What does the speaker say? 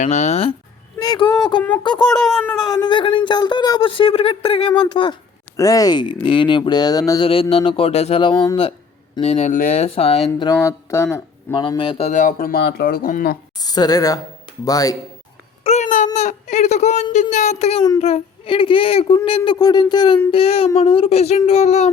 నీకు ఒక ముక్క కూడా ఉండడు. నువ్వు ఇక్కడి నుంచి వెళ్తావు లేకపోతే చీపురు కట్టి తిరిగేమంతవా? రేయ్, నేను ఇప్పుడు ఏదన్నా సరే నన్ను కొట్టేసేలా ఉంది. నేను వెళ్ళి సాయంత్రం వస్తాను, మనం మిగతాది అప్పుడు మాట్లాడుకుందాం. సరేరా, బాయ్. రే నాన్న, వీడితో కొంచెం జాగ్రత్తగా ఉండరా. వీడికి గుండె ఎందుకు కొట్టించారంటే మన ఊరు ప్రెసిడెంట్ వల్ల.